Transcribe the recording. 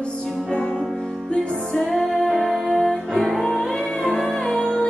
You won't listen. Yeah.